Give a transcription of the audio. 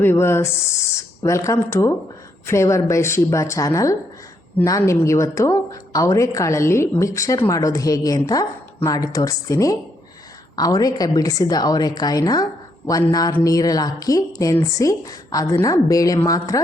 Viewers, welcome to Flavour by Sheeba channel. ನಾನು ನಿಮಗಿವತ್ತು ಅವರೆಕಾಳಲ್ಲಿ mixer ಮಾಡೋದು ಹೇಗೆ ಅಂತ ಮಾಡಿ ತೋರಿಸ್ತೀನಿ. ಅವರೆಕಾಯಿ, ಬಿಡಿಸಿದ ಅವರೆಕಾಯಿನ 1 ಅವರ್ ನೀರಲ್ಲಿ ಹಾಕಿ ನೆನೆಸಿ, ಅದನ್ನು ಬೇಳೆ ಮಾತ್ರ.